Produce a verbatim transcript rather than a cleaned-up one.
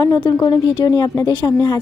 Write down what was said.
নতুন কোনো ভিডিও নিয়ে আপনাদের সামনে হাজির।